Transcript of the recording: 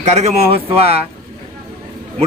Karaga Mahotsav.